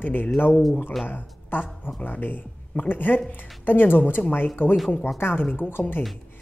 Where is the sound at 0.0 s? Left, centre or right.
Left.